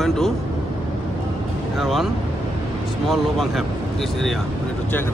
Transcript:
Going to here one small lubang have this area. We need to check.